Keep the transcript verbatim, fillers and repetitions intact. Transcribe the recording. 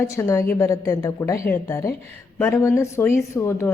ಚೆನ್ನಾಗಿ ಬರುತ್ತೆ ಅಂತ ಕೂಡ ಹೇಳ್ತಾರೆ. ಮರವನ್ನು ಸೋಯಿಸುವುದು.